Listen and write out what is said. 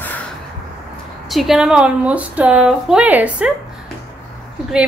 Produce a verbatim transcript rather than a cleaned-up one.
Chicken আমার almost হয়ে এসেছে। গ্রেভি।